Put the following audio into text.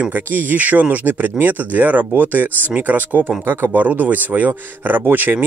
Какие еще нужны предметы для работы с микроскопом, как оборудовать свое рабочее место?